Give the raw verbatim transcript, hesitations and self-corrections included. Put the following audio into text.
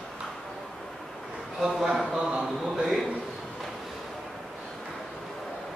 حط واحد طن عند النقطة A.